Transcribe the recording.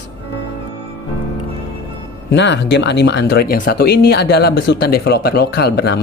Nah, game anime Android yang satu ini adalah besutan developer lokal bernama